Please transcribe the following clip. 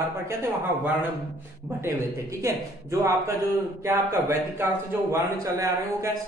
पर क्या थे, वहां वर्ण बटे हुए थे, ठीक है। जो आपका जो क्या आपका वैदिक काल से जो वर्ण चले आ रहे हैं वो क्या?